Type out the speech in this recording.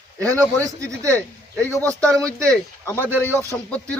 এহেন পরিস্থিতিতে এই অবস্থার মধ্যে আমাদের এই সম্পত্তির।